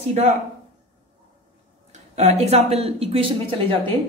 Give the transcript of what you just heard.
सीधा example equation में चले जाते हैं।